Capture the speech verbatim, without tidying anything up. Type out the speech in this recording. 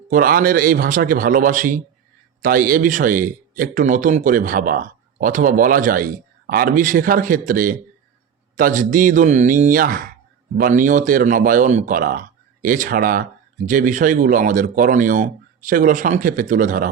কোরআনের এই ভাষাকে ভালোবাসি, তাই এ বিষয়ে একটু নতুন করে ভাবা, অথবা বলা যায় আরবি শেখার ক্ষেত্রে তাজদিদুন নিয়াহ বা নিয়তের নবায়ন করা। এছাড়া যে বিষয়গুলো আমাদের করণীয় সেগুলো সংক্ষেপে তুলে ধরা।